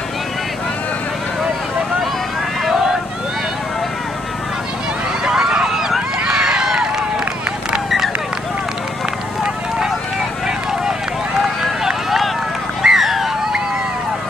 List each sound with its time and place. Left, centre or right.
2.6 s vehicle: centre
5.2 s run: centre
11.6 s run: centre
12.8 s a sound: centre